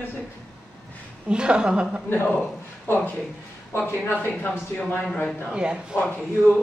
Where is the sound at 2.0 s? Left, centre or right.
Left.